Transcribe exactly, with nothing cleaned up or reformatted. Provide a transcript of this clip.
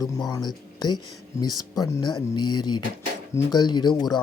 வருமானத்தை மிஸ் பண்ண நேரிடும். உங்களிடம் ஒரு.